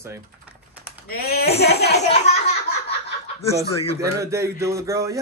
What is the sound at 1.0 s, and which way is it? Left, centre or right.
Speech, left.